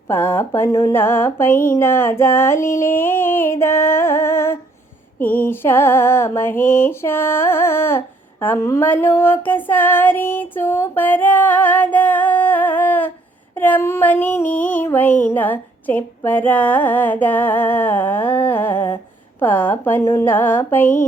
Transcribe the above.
పాపను నాపైన జాలి లేదా? ఈశా మహేశా అమ్మను ఒకసారి చూపరాదా? రమ్మని నీవైనా చెప్పరాదా? పాపను నాపై.